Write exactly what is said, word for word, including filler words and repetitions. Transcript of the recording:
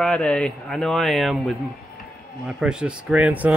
Friday. I know I am with my precious grandson.